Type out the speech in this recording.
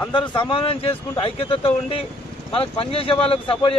అందరూ సమానం చేసుకుంటూ ఐక్యతతో ఉండి మనకు పనిచేసే వాళ్ళకు సపోర్ట్.